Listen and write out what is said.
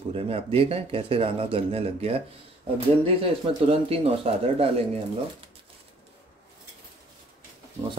पूरे में। आप देख रहे हैं कैसे रांगा गलने लग गया है। अब जल्दी से इसमें तुरंत ही नौसादर डालेंगे हम लोग।